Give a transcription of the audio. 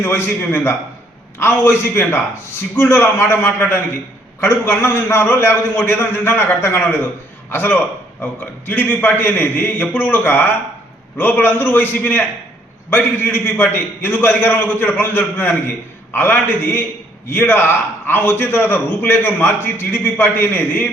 YCP మీద. ఆమె YCP అంట. సిగ్గుండాలి ఆ మాట మాట్లాడడానికి. కడుపుకు అన్నం తింటున్నారో లేకపోతే ఇంకోటి ఏదైనా తింటారో నాకు అర్థం కావడం లేదు. అసలు టీడీపీ పార్టీ అనేది ఎప్పుడు కూడా లోపల అందరూ వైసీపీనే, బయటికి టీడీపీ పార్టీ. ఎందుకు అధికారంలోకి వచ్చి పనులు జరుపుకునేదానికి. అలాంటిది ఈడ ఆమె వచ్చిన తర్వాత రూపురేఖలు మార్చి టీడీపీ పార్టీ అనేది.